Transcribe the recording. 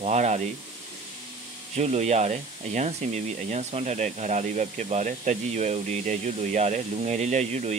ဝါတာတွေရွတ်လို့ရတယ်။အရန်စင်ပြေပြီးအရန်စွမ်းထက်တဲ့ဂါထာလေးပဲဖြစ်ပါတယ်။သက်ကြီးရွယ်အိုတွေလည်းရွတ်လို့ရတယ်။လူငယ်တွေလည်းရွတ်လို့